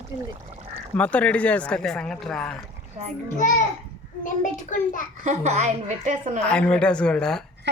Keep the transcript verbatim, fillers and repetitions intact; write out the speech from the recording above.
మొత్తం రెడీ చేసుకో సంగట్రా. నేను పెట్టుకుంటా. ఆయన పెట్టేస్తున్నాడు. ఆయన పెట్టేసుకోడా.